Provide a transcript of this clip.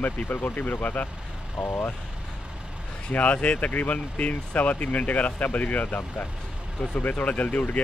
मैं पीपलकोटी में रुका था और यहाँ से तकरीबन 3-3.25 घंटे का रास्ता है बद्रीनाथ धाम का। तो सुबह थोड़ा जल्दी उठ गए।